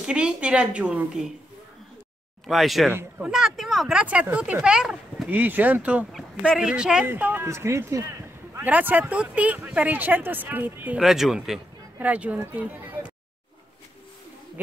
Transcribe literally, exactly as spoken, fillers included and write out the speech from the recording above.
Iscritti raggiunti. Vai, Shera. Un attimo, grazie a tutti per I cento per i cento iscritti. Grazie a tutti per i cento iscritti raggiunti. Raggiunti.